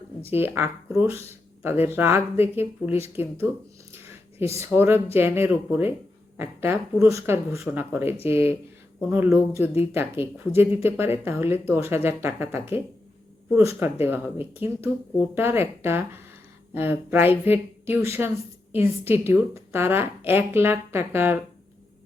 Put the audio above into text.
যে আক্রোশ, তাদের রাগ দেখে পুলিশ কিন্তু সেই সৌরভ জৈনের ওপরে একটা পুরস্কার ঘোষণা করে যে কোনো লোক যদি তাকে খুঁজে দিতে পারে তাহলে 10,000 টাকা তাকে পুরস্কার দেওয়া হবে। কিন্তু কোটার একটা private tuition institute তারা 1 লাখ টাকার।